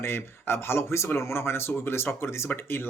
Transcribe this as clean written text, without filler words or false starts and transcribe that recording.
মানে ভালো হয়েছে বলে আমার মনে হয় না, সো ওইগুলো স্টপ করে দিয়েছে। বাট এই